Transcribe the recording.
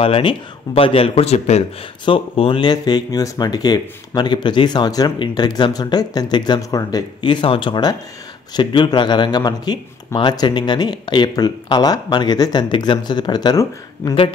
ఉపాధ్యాయులు కూడా చెప్పారు. So only fake news మటుకే. మనకి ప్రతి సంవత్సరం ఇంటర్ ఎగ్జామ్స్ ఉంటాయి, 10th exams కూడా ఉంటాయి. ఈ సంవత్సరం కూడా షెడ్యూల్ ప్రకారంగా మనకి మార్చ్ ఎండింగ్ అని ఏప్రిల్ అలా మనకైతే 10th exams అయితే పెడతారు. ఇంకా.